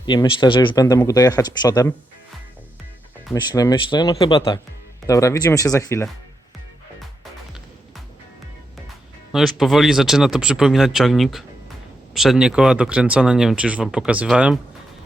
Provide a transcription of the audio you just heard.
I myślę, że już będę mógł dojechać przodem. Myślę, no chyba tak. Dobra, widzimy się za chwilę. No już powoli zaczyna to przypominać ciągnik. Przednie koła dokręcone, nie wiem, czy już wam pokazywałem.